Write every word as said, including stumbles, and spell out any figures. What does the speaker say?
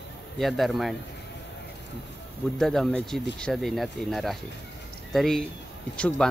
या दरम्यान बुद्ध धम्माची दीक्षा देण्यात येणार आहे. तरी इच्छुक.